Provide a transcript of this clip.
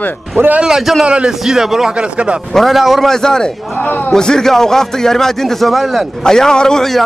War ilaa Jannaala la isjiidaa, bal wax kale iska dhaaf. Wareedhaa, war mahaysaane, wasiirka awqaafta iyo arrimaha diinta Somaliland ayaa hore wuxuu yidhi.